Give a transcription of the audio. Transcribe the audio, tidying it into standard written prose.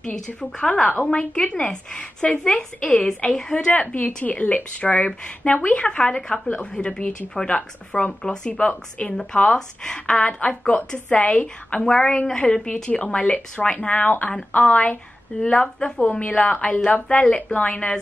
Beautiful colour, oh my goodness. So this is a Huda Beauty lip strobe. Now we have had a couple of Huda Beauty products from Glossybox in the past, and I've got to say I'm wearing Huda Beauty on my lips right now and I love the formula. I love their lip liners.